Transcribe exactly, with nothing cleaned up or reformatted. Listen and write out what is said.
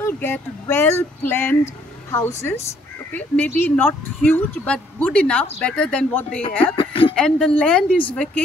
Get well planned houses, okay, maybe not huge but good enough, better than what they have, and the land is vacated.